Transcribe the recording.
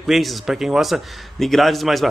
Frequências, para quem gosta de graves mais baixos.